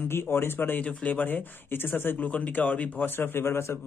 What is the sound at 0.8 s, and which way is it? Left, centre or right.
Speech, left.